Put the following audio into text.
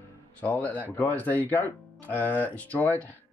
So I'll let that go. Guys, there you go. It's dried.